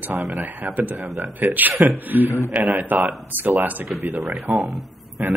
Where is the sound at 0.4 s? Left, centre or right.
Right.